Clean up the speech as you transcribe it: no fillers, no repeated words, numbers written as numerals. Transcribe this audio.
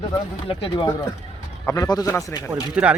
ধরেন 2 লাখ টাকা দিব আমরা। আপনারা কতজন আছেন এখানে? ওর ভিতরে।